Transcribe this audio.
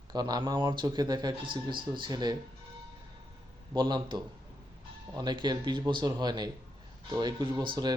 কারণ আমি আমার চোখে দেখা কিছু কিছু ছেলে, বললাম তো, অনেকের 20 বছর হয় নাই, তো 21 বছরের।